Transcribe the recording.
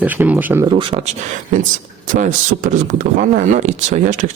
Też nim możemy ruszać, więc to jest super zbudowane. No i co jeszcze?